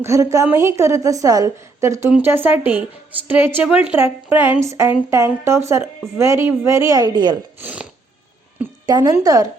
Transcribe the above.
घरकामही करत असाल तर तुमच्यासाठी stretchable track pants and tank tops are very very ideal. त्यानंतर.